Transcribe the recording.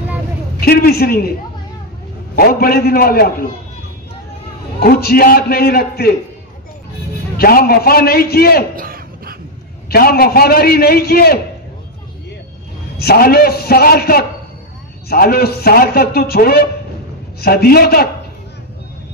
फिर बिसरेंगे। बहुत बड़े दिल वाले आप लोग, कुछ याद नहीं रखते। क्या हम वफा नहीं किए? क्या हम वफादारी नहीं किए? सालों साल तक, सालों साल तक तो छोड़ो, सदियों तक।